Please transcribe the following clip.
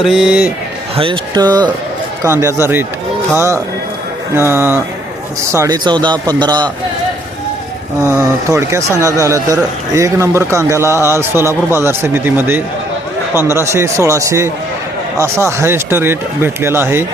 तरी हायेस्ट कांद्याचा रेट हा 14.5, 15. थोडक्यात सांगायचं झालं तर एक नंबर कांद्याला आज सोलापूर बाजार समितीमध्ये 1500, 1600 असा हायेस्ट रेट भेटलेला आहे.